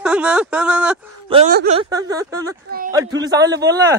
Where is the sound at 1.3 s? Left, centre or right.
Right.